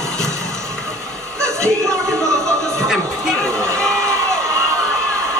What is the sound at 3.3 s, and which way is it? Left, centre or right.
Crowd, right.